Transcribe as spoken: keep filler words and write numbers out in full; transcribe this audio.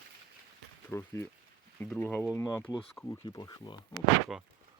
Трохи друга волна плоскухи пошла. Ну, така.